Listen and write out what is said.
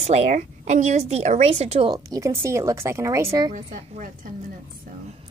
Layer and use the eraser tool. You can see it looks like an eraser. We're at 10 minutes, so.